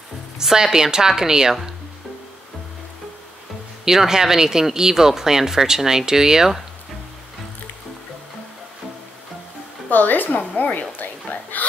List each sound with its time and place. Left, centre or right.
0.4 s speech: centre
3.8 s speech: centre
9.8 s a woman's voice: left